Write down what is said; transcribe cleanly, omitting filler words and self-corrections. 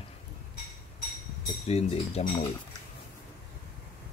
Zin điện 110.